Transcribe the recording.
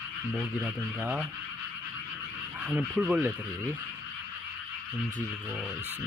모기라든가 많은 풀벌레들이 움직이고 있습니다.